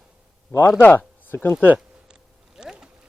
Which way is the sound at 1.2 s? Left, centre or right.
Left.